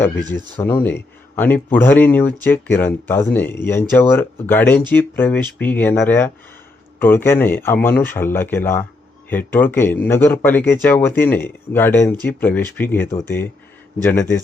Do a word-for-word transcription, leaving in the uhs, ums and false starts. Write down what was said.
अभिजित सोनवणे आणि पुढारी न्यूजचे किरण ताजने यांच्यावर गाड्यांची प्रवेश फी घेणाऱ्या टोळक्याने अमानुष हल्ला केला. हे टोळके नगरपालिकेच्या वतीने गाड्यांची प्रवेश फी घेत होते. जनतेचा.